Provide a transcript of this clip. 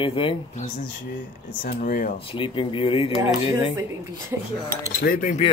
Anything? Doesn't she? It's unreal. Sleeping Beauty, do you need anything? Sleeping Beauty. Sleeping Beauty.